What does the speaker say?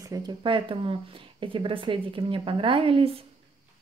Поэтому эти браслетики мне понравились.